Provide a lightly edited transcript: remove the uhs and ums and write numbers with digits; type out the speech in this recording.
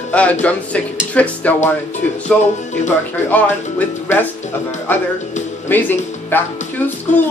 Drumstick Trixta wanted to, so we're going to carry on with the rest of our other amazing back to school.